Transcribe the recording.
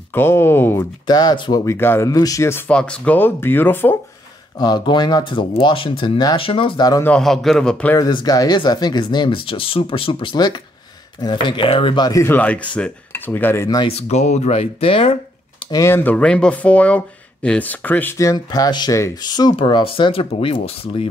Gold. That's what we got. A Lucius Fox gold. Beautiful. Going out to the Washington Nationals. I don't know how good of a player this guy is. I think his name is just super, super slick. And I think everybody likes it. So we got a nice gold right there. And the rainbow foil is Christian Pache. Super off center, but we will sleeve